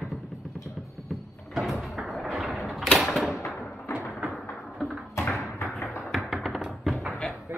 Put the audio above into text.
Okay.